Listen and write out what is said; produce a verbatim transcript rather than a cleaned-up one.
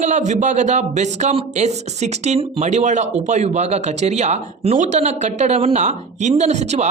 ವಿಭಾಗದ BESCOM S sixteen ಮಡಿವಾಳ ಉಪವಿಭಾಗ ಕಚೇರಿಯ ನೂತನ ಕಟ್ಟಡವನ್ನು ಇಂಧನ ಸಚಿವ.